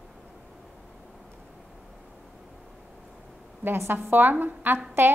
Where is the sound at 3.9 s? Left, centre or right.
Right.